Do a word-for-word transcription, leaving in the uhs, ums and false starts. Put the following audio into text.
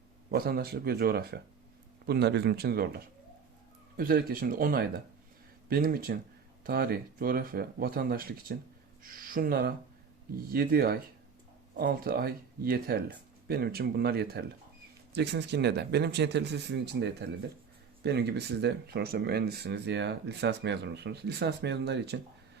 Vatandaşlık ve coğrafya. Bunlar bizim için zorlar. Özellikle şimdi on ayda benim için tarih, coğrafya, vatandaşlık için şunlara yedi ay, altı ay yeterli. Benim için bunlar yeterli. Diyeceksiniz ki neden? Benim için yeterliyse sizin için de yeterlidir. Benim gibi siz de sonuçta mühendissiniz ya lisans mezunusunuz. Lisans mezunları için.